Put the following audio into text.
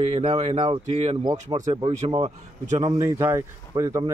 એનાથી મોક્ષ મળશે, ભવિષ્યમાં જન્મ નહીં થાય, પછી તમને.